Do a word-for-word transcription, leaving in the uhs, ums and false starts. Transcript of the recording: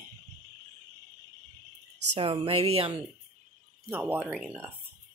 So maybe I'm not watering enough.